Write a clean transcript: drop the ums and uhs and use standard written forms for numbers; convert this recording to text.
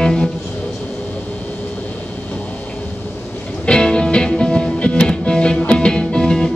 (no speech)